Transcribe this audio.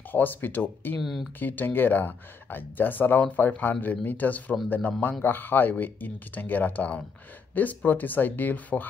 Hospital in Kitengela, just around 500 meters from the Namanga Highway in Kitengela town. This plot is ideal for